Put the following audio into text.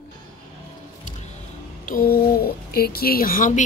तो एक ये यहाँ भी।